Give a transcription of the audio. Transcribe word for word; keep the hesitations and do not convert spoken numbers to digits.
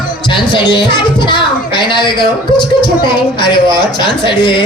छान साडी आहे. साडीचं नाव काय नाव आहे ग? कुछ कुछ होता है. अरे वा, छान साडी आहे.